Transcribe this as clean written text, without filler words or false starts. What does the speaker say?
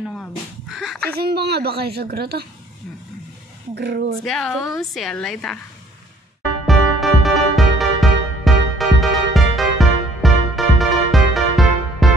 Ano nga ba? Sisimba nga ba kayo sa grotto? Grotto. Let's go! See you later.